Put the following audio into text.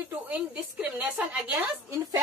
To end discrimination against.